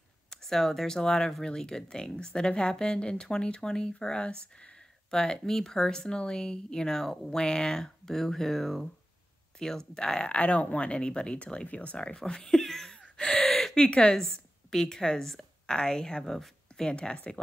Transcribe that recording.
So there's a lot of really good things that have happened in 2020 for us. But me personally, wah, boo-hoo, I don't want anybody to like feel sorry for me because I have a fantastic